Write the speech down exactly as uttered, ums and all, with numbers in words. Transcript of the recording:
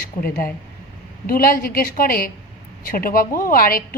করে দেয়। দুলাল জিজ্ঞেস করে, ছোটবাবু আর একটু।